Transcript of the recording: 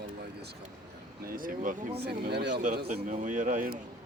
Vallahi geç kaldım. Neyse bir bakayım. Memo Seni nereye alacağız? şu tarafta Memo yeri ayır.